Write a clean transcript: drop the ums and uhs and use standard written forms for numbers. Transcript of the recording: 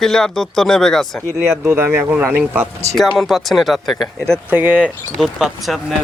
Clear দুধ তো নেমে গেছে। ক্লিয়ার দুধ আমি এখন রানিং পাচ্ছি। কেমন পাচ্ছেন এটার থেকে? এটার থেকে দুধ পাচ্ছে আপনার।